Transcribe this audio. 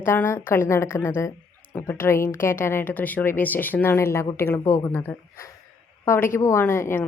കളി നടക്കുന്നത്. അപ്പോൾ ട്രെയിൻ കയറ്റാനായിട്ട് തൃശ്ശൂർ റെയിൽവേ സ്റ്റേഷനിൽ നിന്നാണ് എല്ലാ കുട്ടികളും പോകുന്നത്. അപ്പോൾ അവിടേക്ക് പോവാണ് ഞങ്ങൾ.